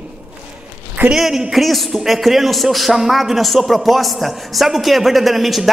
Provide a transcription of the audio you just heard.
Crer em Cristo é crer no seu chamado e na sua proposta. Sabe o que é verdadeiramente